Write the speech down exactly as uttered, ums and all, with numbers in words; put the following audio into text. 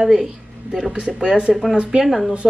De, de lo que se puede hacer con las piernas, no solo.